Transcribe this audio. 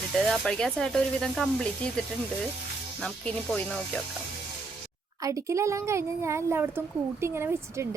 അപ്പോഴേക്കും ആ ചേട്ടൻ ഒരുവിധം കംപ്ലീറ്റ് ചെയ്തിട്ടുണ്ട്. നമുക്കിനി പോയി നോക്കി നോക്കാം. അടിക്കലെല്ലാം കഴിഞ്ഞ് ഞാൻ എല്ലായിടത്തും കൂട്ടി ഇങ്ങനെ വെച്ചിട്ടുണ്ട്.